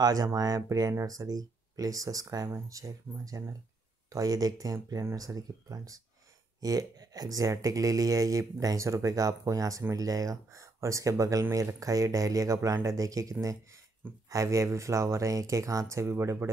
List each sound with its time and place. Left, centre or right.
0.0 s speech: right
4.1 s speech: right